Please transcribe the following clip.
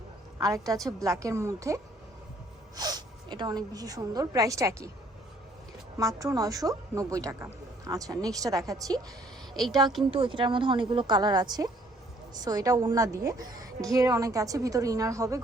আরেকটা আছে ব্ল্যাকের মধ্যে, এটা অনেক বেশি সুন্দর। প্রাইসটা একই, মাত্র 990 টাকা। আচ্ছা, নেক্সটটা দেখাচ্ছি। এইটা কিন্তু এটার মধ্যে অনেকগুলো কালার আছে। সো এটা ওড়না দিয়ে, ঘের অনেক আছে, ভিতরে ইনার হবে।